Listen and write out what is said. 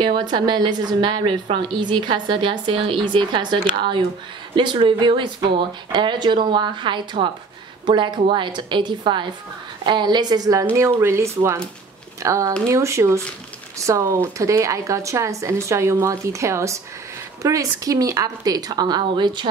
What's up, man? This is Mary from EasyCastle.cn, EasyCastle.ru. This review is for Air Jordan 1 High Top Black White 85, and this is the new release one, new shoes. So today I got chance and show you more details. Please keep me updated on our WeChat.